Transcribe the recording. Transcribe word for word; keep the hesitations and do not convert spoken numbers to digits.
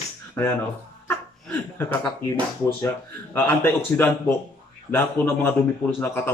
Ayan o. Oh. Nakakakinis po siya. Uh, antioxidant po. Lahat po ng mga dumi po sa katawan.